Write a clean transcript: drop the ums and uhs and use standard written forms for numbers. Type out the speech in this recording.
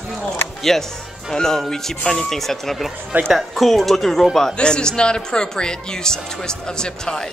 Yes, I know. We keep finding things that do not belong. Like that cool looking robot. This is not appropriate use of zip ties.